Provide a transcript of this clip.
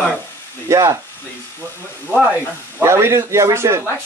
Yeah. Please. Why? Yeah, we do. Yeah, we should.